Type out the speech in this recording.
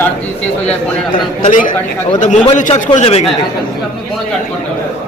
Charge যদি শেষ হয়ে যায় ফোনের, আপনার তাহলে দরকারি থাকে। মোবাইলও চার্জ করে যাবে এখান থেকে? হ্যাঁ, এখান থেকে আপনি ফোনও চার্জ করতে পারবেন।